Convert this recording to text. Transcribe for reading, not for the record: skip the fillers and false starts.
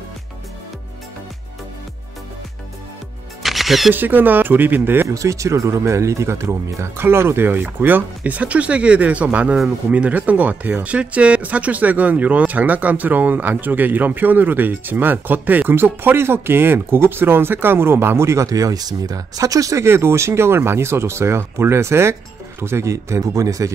배트 시그널 조립인데요. 이 스위치를 누르면 LED가 들어옵니다. 컬러로 되어 있고요. 이 사출색에 대해서 많은 고민을 했던 것 같아요. 실제 사출색은 이런 장난감스러운 안쪽에 이런 표현으로 되어 있지만 겉에 금속 펄이 섞인 고급스러운 색감으로 마무리가 되어 있습니다. 사출색에도 신경을 많이 써줬어요. 본래색, 도색이 된 부분의 색이.